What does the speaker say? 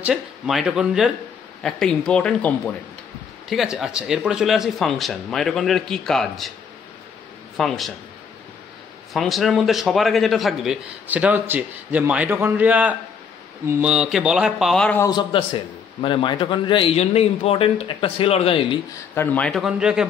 হচ্ছে মাইটোকন্ড্রিয়ার একটা important component, ঠিক আছে? আচ্ছা, এরপরে চলে আসি ফাংশন। মাইটোকন্ড্রিয়ার কী কাজ? ফাংশনের মধ্যে সবার আগে যেটা থাকবে সেটা হচ্ছে যে মাইটোকন্ড্রিয়া কে বলা হয় power house of the cell. মানে মাইটোকন্ড্রিয়া এই জন্যই ইম্পর্টেন্ট একটা সেল অর্গানেলি, কারণ মাইটোকন্ড্রিয়াকে